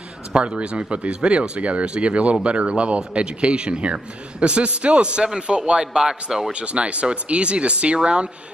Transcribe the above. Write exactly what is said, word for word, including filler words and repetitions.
It's part of the reason we put these videos together, is to give you a little better level of education here. This is still a seven foot wide box though, which is nice. So it's easy to see around.